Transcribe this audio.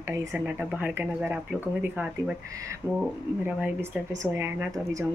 ही सन्नाटा। बाहर का नज़ारा आप लोगों को मैं दिखाती, बट वो मेरा भाई बिस्तर पे सोया है ना, तो अभी जाऊँगी।